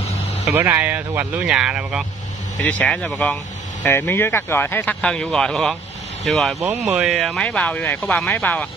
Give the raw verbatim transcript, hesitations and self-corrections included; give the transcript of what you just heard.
Bữa nay thu hoạch lúa nhà nè bà con, thì chia sẻ cho bà con. Thì miếng dưới cắt rồi thấy thắt hơn vụ rồi bà con. Vụ rồi bốn mươi mấy bao, vụ này có ba mấy bao à.